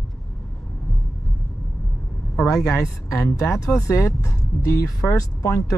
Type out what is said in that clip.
Alright guys, and that was it. The first point of